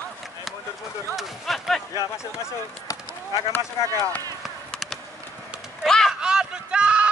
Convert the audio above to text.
Ayo mundur, mundur, mundur. Ya, masuk, masuk. Kakak masuk, kakak. Aduh, Cak.